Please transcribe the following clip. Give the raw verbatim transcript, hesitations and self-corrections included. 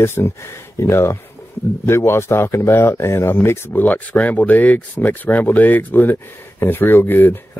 And, you know, do what I was talking about, and I mix it with like scrambled eggs, make scrambled eggs with it, and it's real good.